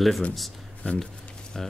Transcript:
Deliverance and